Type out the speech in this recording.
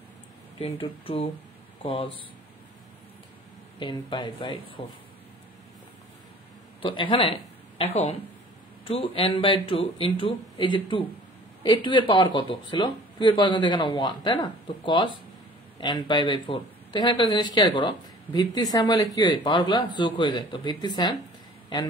Into two cos n pi by four। তো এখানে এখন two n by two into এই যে টু, এই টু এর পাওয়ার কত ছিল? টু এর পাওয়ার কিন্তু এখানে ওয়ান, তাই না? তো cos n pi by four। তো এখানে একটা জিনিস খেয়াল করো, ভিত্তি সেম হলে কি হয়? পাওয়ারগুলো যোগ হয়ে যায়। তো ভিত্তি সেম, এন।